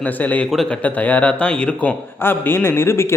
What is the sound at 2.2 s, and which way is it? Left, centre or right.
Speech, left.